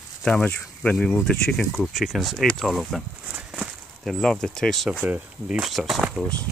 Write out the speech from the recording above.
Damage when we moved the chicken coop, chickens ate all of them. They love the taste of the leaves, I suppose.